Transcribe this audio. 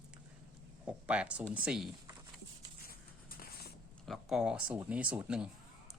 6804 แล้วก็สูตรนี้สูตรหนึ่ง